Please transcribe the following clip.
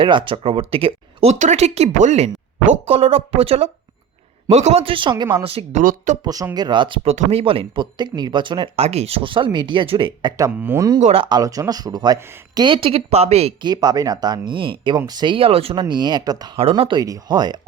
রাজ চক্রবর্তীকে। উত্তরে ঠিক কি বললেন হোক কলরব প্রচালক? মুখ্যমন্ত্রীর সঙ্গে মানসিক দূরত্ব প্রসঙ্গে রাজ প্রথমেই বলেন, প্রত্যেক নির্বাচনের আগেই সোশ্যাল মিডিয়া জুড়ে একটা মন গড়া আলোচনা শুরু হয়, কে টিকিট পাবে কে পাবে না তা নিয়ে, এবং সেই আলোচনা নিয়ে একটা ধারণা তৈরি হয়।